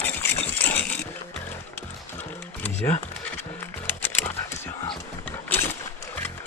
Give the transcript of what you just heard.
Нельзя? Вот так сделано.